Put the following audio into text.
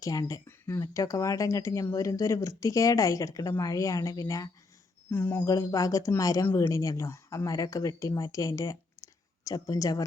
മുറ്റമൊക്കെ പാടെ ഇങ്ങോട്ട് എന്തൊരു വൃത്തികേടായി കിടക്കുന്നുണ്ട്. മഴയാണ്. പിന്നെ മുകൾ ഭാഗത്ത് മരം വീണിനല്ലോ, ആ മരമൊക്കെ വെട്ടി മാറ്റി അതിന്റെ ചപ്പും ചവറും.